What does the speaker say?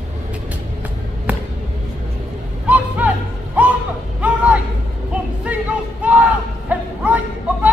Sportsmen, from the right, from single file, head right about.